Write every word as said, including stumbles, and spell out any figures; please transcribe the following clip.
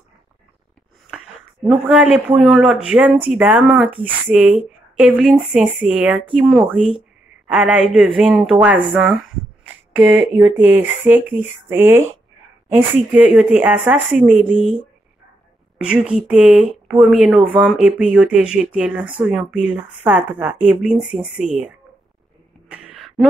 Nou prale pou yon lòt jèn ti dam ki se Evelyne Sincère ki mouri a laj de venntwa zan ke yo te sekestre ensi ke yo te asasine li jou ki te premye novanm epi yo te jete l sou yon pil fatra. Evelyne Sincère. Nou.